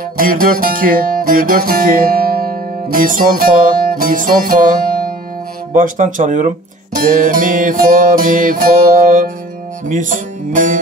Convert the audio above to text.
1 4 2 1 4 2 mi sol fa mi sol fa. Baştan çalıyorum. Re mi fa mi fa mi mi.